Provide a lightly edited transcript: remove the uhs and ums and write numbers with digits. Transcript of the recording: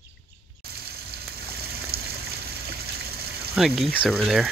A lot of geese over there.